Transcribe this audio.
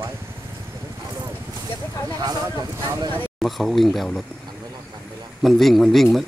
ว่าเขาวิ่งไปเอารถ มันวิ่งมันวิ่งมัน